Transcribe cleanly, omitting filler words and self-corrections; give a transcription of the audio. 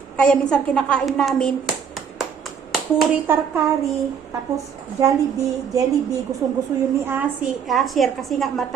Kaya minsan kinakain namin puri tarkari, tapos Jollibee, Jollibee, gustong-gusto yun ni Asher kasi nga.